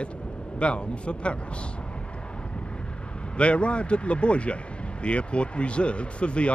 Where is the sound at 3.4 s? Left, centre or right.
Left.